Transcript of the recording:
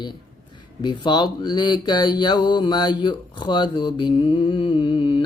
বিফাদলিকা ইয়াউমা ইউখাযু।